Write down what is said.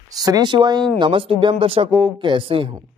श्री शिवाय नमस्तुभ्यम दर्शकों, कैसे हो?